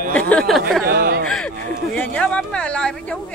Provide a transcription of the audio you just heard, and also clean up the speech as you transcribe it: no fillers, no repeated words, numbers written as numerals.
Nhớ bấm like với chú.